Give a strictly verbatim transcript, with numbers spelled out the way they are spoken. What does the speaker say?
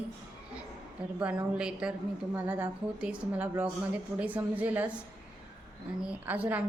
तर बनवले, तर मी तुम्हाला दाखवतेच, तुम्हाला ब्लॉगमध्ये पुढे समजेलच. आणि अजून आम.